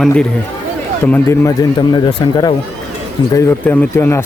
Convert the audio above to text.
મંદિર છે, તો મંદિરમાં જઈને તમને દર્શન કરાવું. ગઈ વખતે અમે ત્યાં.